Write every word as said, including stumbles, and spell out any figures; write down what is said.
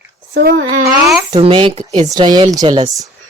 So as to make Israel jealous.